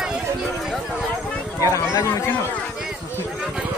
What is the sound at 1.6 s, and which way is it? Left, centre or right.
Speech, left.